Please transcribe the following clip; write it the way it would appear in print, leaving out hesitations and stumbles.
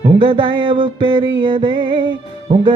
உங்க தயவு பெரியதே, உங்க.